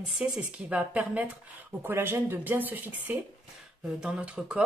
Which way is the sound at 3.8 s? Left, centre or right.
Centre.